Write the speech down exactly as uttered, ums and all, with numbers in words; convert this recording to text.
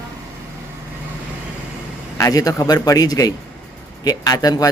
આજે તો ખબર પડી જ ગઈ કે આતંકવાદ.